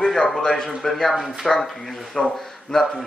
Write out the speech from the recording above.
Powiedział bodajże Benjamin Franklin, zresztą na tym